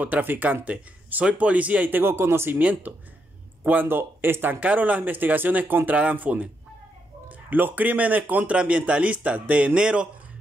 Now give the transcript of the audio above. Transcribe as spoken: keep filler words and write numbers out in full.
Narcotraficante. Soy policía y tengo conocimiento. Cuando estancaron las investigaciones contra Adán Funes. Los crímenes contra ambientalistas de enero.